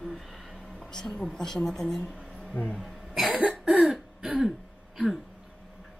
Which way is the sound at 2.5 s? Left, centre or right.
Left.